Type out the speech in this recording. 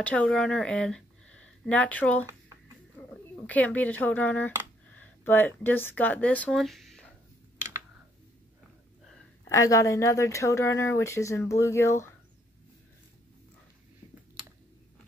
Toad Runner and natural. Can't beat a Toad Runner, but just got this one. I got another Toad Runner, which is in bluegill.